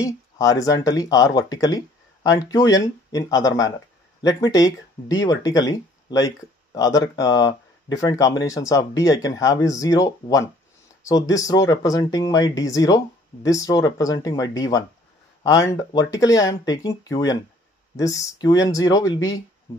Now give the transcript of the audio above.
Horizontally or vertically and Qn in other manner. Let me take D vertically, like other different combinations of D I can have is 0, 1. So this row representing my D0, this row representing my D1, and vertically I am taking Qn. This Qn0 will be